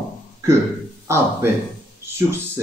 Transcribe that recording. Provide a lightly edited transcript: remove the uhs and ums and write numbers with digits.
Que AB sur C.